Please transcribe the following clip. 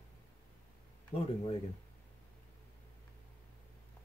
Loading wagon.